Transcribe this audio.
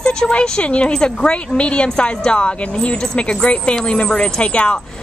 Situation. You know, he's a great medium-sized dog, and he would just make a great family member to take out.